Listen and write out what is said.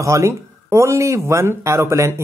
Hauling only one aeroplane.